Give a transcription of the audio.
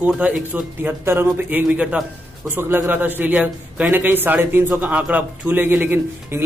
Score था 173 रनों पे एक विकेट था। उस वक्त लग रहा था ऑस्ट्रेलिया कहीं ना कहीं 350 का आंकड़ा छू लेगी, लेकिन।